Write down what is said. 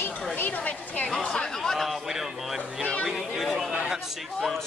Meat or vegetarian? We don't mind. You know, we have seafood.